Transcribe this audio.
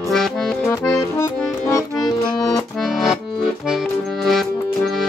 (no speech)